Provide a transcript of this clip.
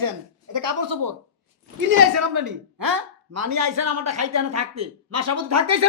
এটা কাপড় চোপড় কিনে আইছেন আপনি? হ্যাঁ, মানি আইছেন আমারটা খাইতে না থাকতে, মাসাবতি থাকতে আইছেন।